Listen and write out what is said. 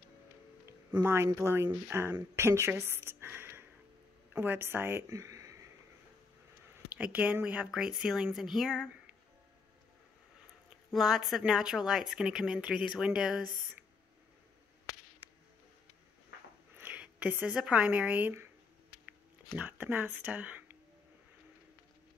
Mind-blowing Pinterest website. Again, we have great ceilings in here. Lots of natural light's going to come in through these windows. This is a primary, not the master.